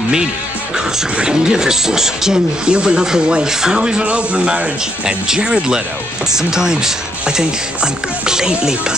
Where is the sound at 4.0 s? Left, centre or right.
Right.